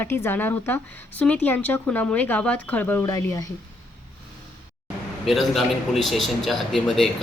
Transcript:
जाणार होता. सुमित यांच्या खुनामुळे गावात खळबळ उडाली आहे. मिरज ग्रामीण पोलीस स्टेशनच्या हद्दीमध्ये.